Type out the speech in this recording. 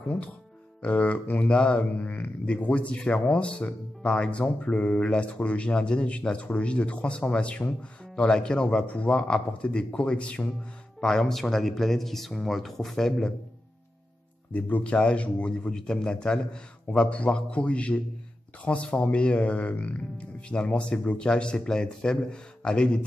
Contre, on a des grosses différences. Par exemple, l'astrologie indienne est une astrologie de transformation dans laquelle on va pouvoir apporter des corrections. Par exemple, si on a des planètes qui sont trop faibles, des blocages ou au niveau du thème natal, on va pouvoir corriger, transformer finalement ces blocages, ces planètes faibles avec des